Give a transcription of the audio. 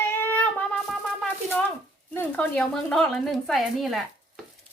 วมามามามามาพี่น้องนึ่งข้าวเหนียวเมืองนอกแล้วนึ่งใส่อันนี้แหละ